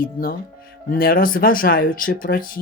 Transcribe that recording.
Не розважаючи про ті,